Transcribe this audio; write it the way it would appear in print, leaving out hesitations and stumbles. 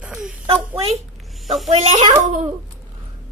ตกไปแล้ว